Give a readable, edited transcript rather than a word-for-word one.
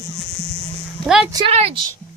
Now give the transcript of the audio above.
Go charge.